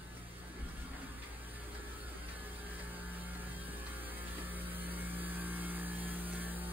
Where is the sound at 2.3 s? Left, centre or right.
Centre.